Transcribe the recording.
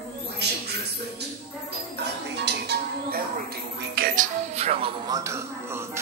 We should respect and maintain everything we get from our Mother Earth.